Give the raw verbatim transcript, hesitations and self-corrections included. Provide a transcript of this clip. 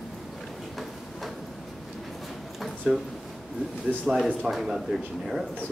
So th- this slide is talking about their genera.